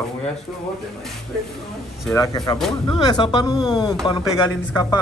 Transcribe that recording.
Eu acho que eu não vou ter mais preto não. Será que acabou? Não, é só pra não pegar ali no escapamento.